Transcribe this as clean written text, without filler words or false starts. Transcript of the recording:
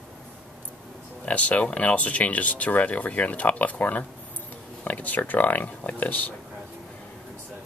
As so, and it also changes to red over here in the top left corner. I can start drawing like this.